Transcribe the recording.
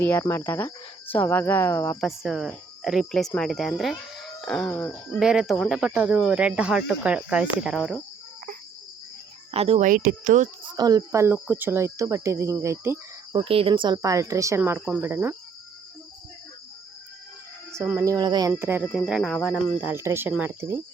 Wear ಮಾಡಿದಾಗ. So ಅವಾಗ ವಾಪಸ್ ರೀಪ್ಲೇಸ್ ಮಾಡಿದೆ, ಅಂದರೆ ಬೇರೆ ತೊಗೊಂಡೆ. ಬಟ್ ಅದು ರೆಡ್ ಹಾರ್ಟು ಕಳ್ಸಿದಾರೆ ಅವರು. ಅದು ವೈಟ್ ಇತ್ತು, ಸ್ವಲ್ಪ ಲುಕ್ಕು ಚಲೋ ಇತ್ತು, ಬಟ್ ಇದು ಹಿಂಗೈತಿ. ಓಕೆ, ಇದನ್ನು ಸ್ವಲ್ಪ ಅಲ್ಟ್ರೇಷನ್ ಮಾಡ್ಕೊಂಬಿಡೋಣ. ಸೊ ಮನೆಯೊಳಗೆ ಯಂತ್ರ ಇರೋದ್ರಿಂದ ನಾವು ನಮ್ದು ಅಲ್ಟ್ರೇಷನ್ ಮಾಡ್ತೀವಿ.